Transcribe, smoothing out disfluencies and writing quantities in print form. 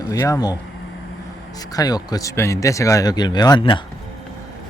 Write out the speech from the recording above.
의암호 스카이워크 주변인데 제가 여길 왜 왔나?